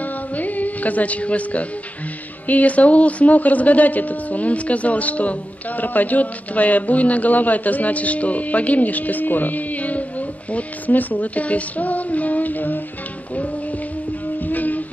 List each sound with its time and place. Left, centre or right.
0.0 s music: left
2.4 s speech: left
13.3 s music: left